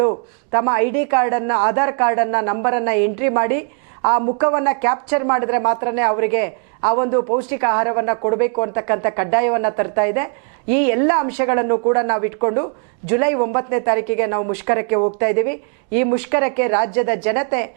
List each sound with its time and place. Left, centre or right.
0.0 s a man's voice: right